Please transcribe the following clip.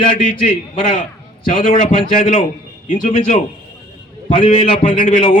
Majority ఇచ్చి మన చౌదరిగూడ పంచాయతీలో ఇంచుమించు 10,000 12,000.